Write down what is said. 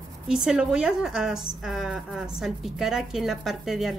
Y se lo voy a salpicar aquí en la parte de arriba.